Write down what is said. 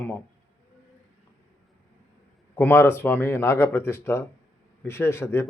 కుమారస్వామి నాగప్రతిష్ఠ, విశేష దీప.